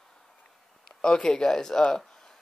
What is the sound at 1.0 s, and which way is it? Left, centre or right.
Speech, left.